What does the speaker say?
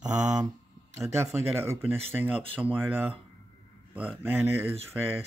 I definitely got to open this thing up somewhere though. But man, it is fast.